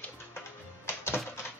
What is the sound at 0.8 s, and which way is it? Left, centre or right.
Music, left.